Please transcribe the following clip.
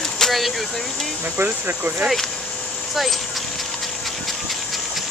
Ready to go, let me see. ¿Me puedes recoger? It's like.